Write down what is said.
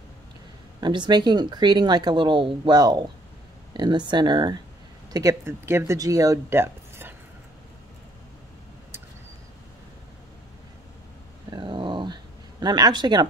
I'm just creating like a little well in the center to give the geode depth. So, and I'm actually going to